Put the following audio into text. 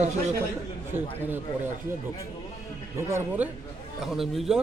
সেখানে পরে আসিয়া ঢুকছে। ঢোকার পরে এখন মিজান।